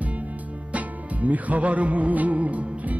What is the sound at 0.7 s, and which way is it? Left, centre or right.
Music, right.